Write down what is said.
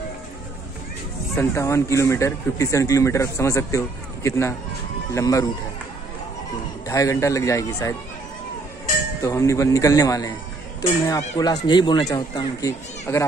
57 kilometre, 57 kilometre, आप समझ सकते हो कि कितना लंबा रूट है। तो 2.5 घंटा लग जाएगी शायद। तो हम निकलने वाले हैं। तो मैं आपको लास्ट में यही बोलना चाहता हूँ कि अगर आप।